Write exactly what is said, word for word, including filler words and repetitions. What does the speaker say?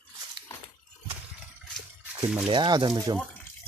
ขึ้นมาแล้วท่านผู้ชม